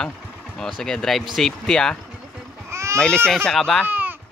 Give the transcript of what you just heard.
O sige, drive safety ah. May lisensya ka ba?